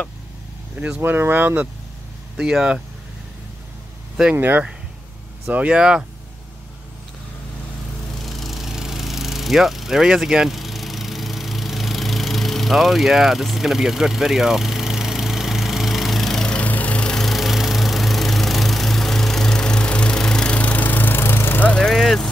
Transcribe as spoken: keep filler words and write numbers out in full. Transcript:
I just went around the, the uh, thing there. So yeah. Yep, there he is again. Oh yeah, this is gonna be a good video. Oh, there he is.